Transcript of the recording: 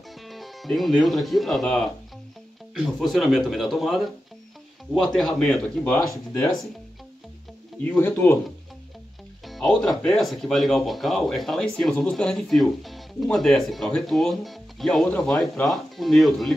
Tem um neutro aqui para dar o funcionamento também da tomada. O aterramento aqui embaixo que desce e o retorno. A outra peça que vai ligar o bocal é que está lá em cima, são duas peças de fio. Uma desce para o retorno e a outra vai para o neutro.